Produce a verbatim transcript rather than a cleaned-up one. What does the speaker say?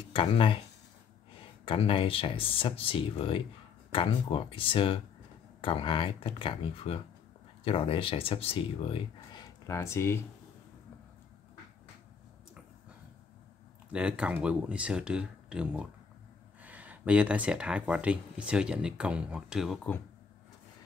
Căn này, căn này sẽ xấp xỉ với căn của x cộng hai tất cả bình phương. Do đó đấy sẽ xấp xỉ với là gì? Đấy là cộng với bốn x trừ trừ một. Bây giờ ta sẽ hai quá trình x dẫn đến cộng hoặc trừ vô cùng.